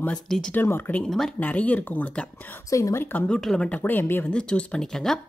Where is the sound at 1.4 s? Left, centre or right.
Left.